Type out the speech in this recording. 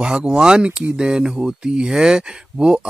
भगवान की देन होती है, वो।